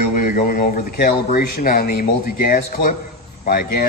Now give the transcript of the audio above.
We'll be going over the calibration on the multi-gas clip by